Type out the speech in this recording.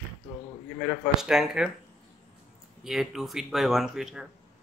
तो ये मेरा फर्स्ट टैंक है, ये 2 feet by 1 feet है।